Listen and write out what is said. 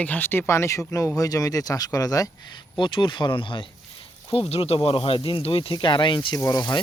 এই ঘাসটি পানি শুকনো উভয় জমিতে চাষ করা যায়, প্রচুর ফলন হয়, খুব দ্রুত বড় হয়, দিন 2 থেকে 2.5 ইঞ্চি বড় হয়।